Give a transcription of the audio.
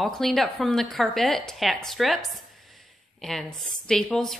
All cleaned up from the carpet, tack strips and staples.